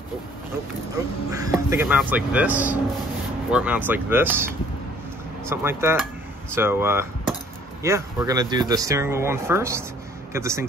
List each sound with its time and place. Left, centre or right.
1.3 s speech: centre